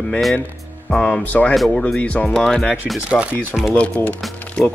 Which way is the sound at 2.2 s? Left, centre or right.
Centre.